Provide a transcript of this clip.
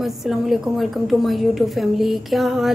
अस्सलाम वालेकुम, welcome to my YouTube family. क्या हाल?